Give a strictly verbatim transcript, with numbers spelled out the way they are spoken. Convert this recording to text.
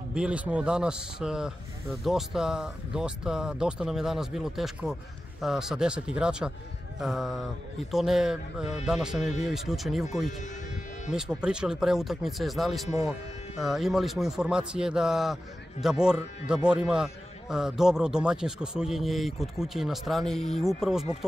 Bili smo danas dosta, dosta, dosta nam je danas bilo teško sa deset igrača i to ne, danas nam je bio isključen Ivković. Mi smo pričali pre utakmice, znali smo, imali smo informacije da, da Bor, da Bor ima dobro domaćinsko suđenje i kod kuće i na strani i upravo zbog toga.